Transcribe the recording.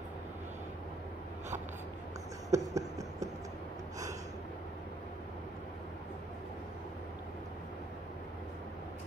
(no speech)